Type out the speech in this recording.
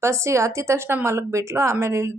ಬಸ್ಸಿಗೆ ಹತ್ತಿದ ತಕ್ಷಣ ಮಲಗಿಬಿಟ್ಲು. ಆಮೇಲೆ.